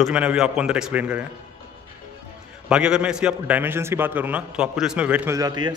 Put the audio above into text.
जो कि मैंने अभी आपको अंदर एक्सप्लेन करे हैं। बाकी अगर मैं इसकी आपको डायमेंशंस की बात करूँ ना, तो आपको जो इसमें वेट मिल जाती है।